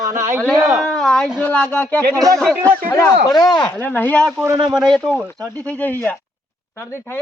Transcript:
આઈ ગયો, આઈ ગયો લાગે કે. Chetty row, Chetty row, Chetty row. અલે નહીં આ કોરોના, મને એ તો શરદી થઈ જઈ યાર. શરદી થઈ.